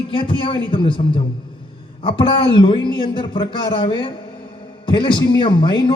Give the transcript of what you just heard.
ક્યાંથી આવે ને તમને સમજાવું. આપણા લોહીની અંદર પ્રકાર આવે થેલેસીમિયા માઇનોર.